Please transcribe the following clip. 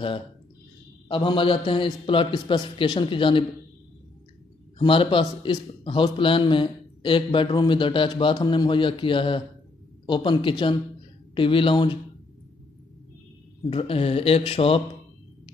है। अब हम आ जाते हैं इस प्लाट की स्पेसिफिकेशन की जानिब। हमारे पास इस हाउस प्लान में एक bedroom with attach bath हमने मुहैया किया है, open kitchen, TV lounge, एक शॉप।